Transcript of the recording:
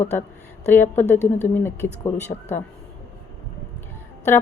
होतात. तर या पद्धतीने तुम्ही नक्कीच करू शकता. तर.